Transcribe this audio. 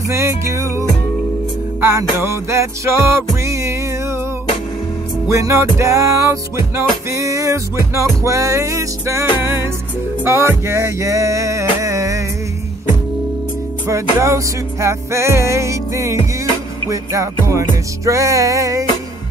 In you, I know that you're real. With no doubts, with no fears, with no questions. Oh yeah, yeah. For those who have faith in you without going astray.